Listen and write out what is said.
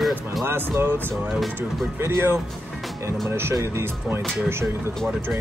It's my last load, so I always do a quick video, and I'm going to show you these points here, show you that the water drain.